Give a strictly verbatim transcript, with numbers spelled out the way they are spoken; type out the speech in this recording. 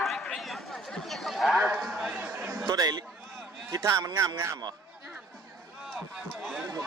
ตัวใดทิศทางมันงามงามเหรอ